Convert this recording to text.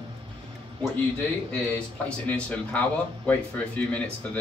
What you do is place it near some power, wait for a few minutes for the